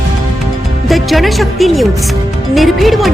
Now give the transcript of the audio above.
The Janshakti news, निर्भीड व.